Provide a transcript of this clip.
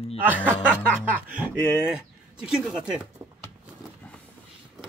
예, 찍힌 것 같아.